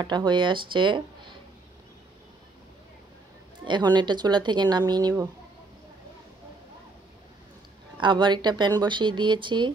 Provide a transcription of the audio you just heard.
বাটা হয়ে আসছে। এখন এটা চুলা থেকে নামিয়ে নিব। আবার একটা প্যান বসিয়ে দিয়েছি।